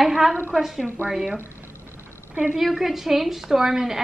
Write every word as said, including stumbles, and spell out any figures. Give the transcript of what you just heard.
I have a question for you. If you could change Storm in